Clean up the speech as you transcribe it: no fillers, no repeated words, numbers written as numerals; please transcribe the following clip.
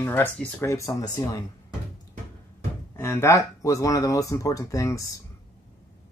Rusty scrapes on the ceiling. And that was one of the most important things.